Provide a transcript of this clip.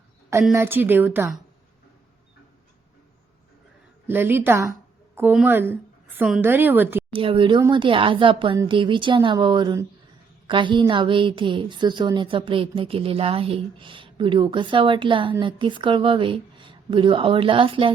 अन्नाची देवता, ललिता, कोमल, सौंदर्यवती. या व्हिडिओमध्ये आज आपण देवीच्या नावावरून काही नावे इथे सुचवण्याचा प्रयत्न केलेला आहे. व्हिडिओ कसा वाटला नक्कीच कळवावे. व्हिडिओ आवडला असल्यास.